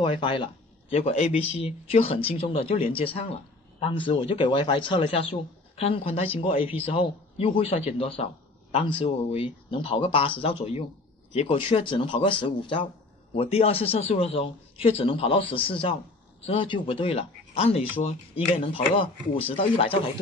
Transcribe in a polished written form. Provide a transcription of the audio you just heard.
WiFi 了，结果 ABC 却很轻松的就连接上了。当时我就给 WiFi 测了下速，看宽带经过 AP 之后又会衰减多少。当时我以为能跑个80兆左右，结果却只能跑个15兆。我第二次测速的时候，却只能跑到14兆，这就不对了。按理说应该能跑个50到100兆才对。